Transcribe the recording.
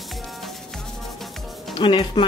And if my